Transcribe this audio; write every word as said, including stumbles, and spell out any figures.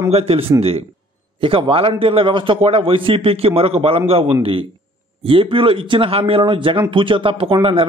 తెలిసింది. ఇక వాలంటీర్ల వ్యవస్థ కూడా వైసీపీకి మరొక బలంగా ఉంది. ఏపీలో ఇచ్చిన హామీలను జగన్ తూచా తప్పకుండా.